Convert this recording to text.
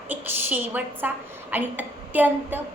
एक शेवटचा आणि अत्यंत.